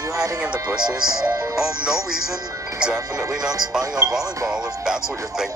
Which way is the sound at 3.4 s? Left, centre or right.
Right.